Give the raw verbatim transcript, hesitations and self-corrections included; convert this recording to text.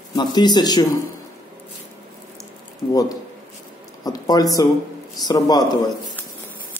На тысячу. Вот. От пальцев срабатывает.